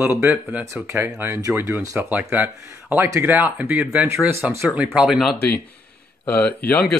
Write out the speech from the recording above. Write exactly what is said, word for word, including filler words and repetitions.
Little bit, but that's okay. I enjoy doing stuff like that. I like to get out and be adventurous. I'm certainly probably not the uh, youngest.